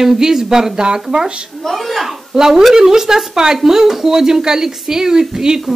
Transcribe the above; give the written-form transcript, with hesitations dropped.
Весь бардак ваш. Лауре нужно спать. Мы уходим к Алексею и к